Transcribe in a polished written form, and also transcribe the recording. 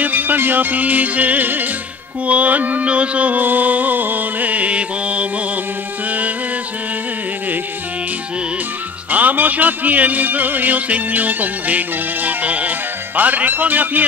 E paglia pise, quando sole po' monte se ne scise, stiamoci attento, io segno convenuto, barricone a.